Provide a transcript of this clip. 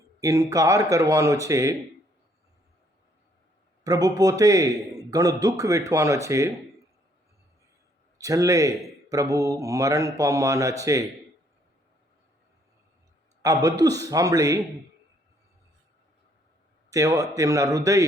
ઇનકાર કરવાનો છે. પ્રભુ પોતે ઘણું દુઃખ વેઠવાનો છે. છેલ્લે પ્રભુ મરણ પામવાના છે. આ બધું સાંભળી તેઓ તેમના હૃદય.